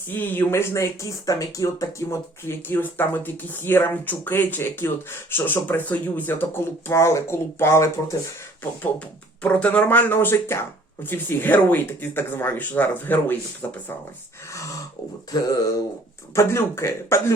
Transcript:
Ми ж не якісь там, які от такі от, які ось там от якісь Яремчуки, чи які от, що при Союзі, ото колупали, колупали проти нормального життя. Оці всі герої, такі так звані, що зараз герої записались. От, падлюки, падлюки.